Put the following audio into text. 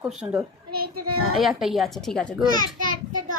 খুব সুন্দর। হ্যাঁ, এই একটা ইয়ে আছে, ঠিক আছে, গুড।